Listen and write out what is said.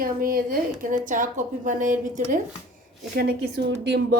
আমি এই যে এখানে চা কফি বানাই, এর ভিতরে এখানে কিছু ডিম।